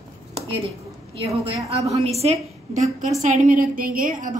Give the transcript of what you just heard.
ये देखो, ये हो गया। अब हम इसे ढककर साइड में रख देंगे। अब।